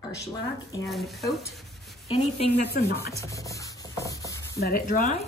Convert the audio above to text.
Our shellac and coat anything that's a knot. Let it dry.